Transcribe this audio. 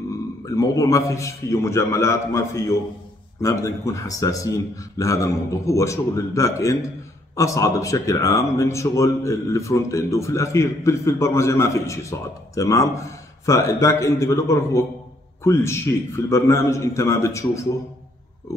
الموضوع ما فيش فيه مجاملات، ما بدنا نكون حساسين لهذا الموضوع. هو شغل ال back end أصعب بشكل عام من شغل ال front end، وفي الأخير في البرمجة ما في شيء صعب، تمام؟ فال back end developer هو كل شيء في البرنامج انت ما بتشوفه.